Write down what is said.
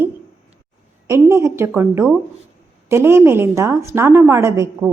ಎಣ್ಣೆ ಹಚ್ಚಿಕೊಂಡು ತಲೆಯ ಮೇಲಿಂದ ಸ್ನಾನ ಮಾಡಬೇಕು.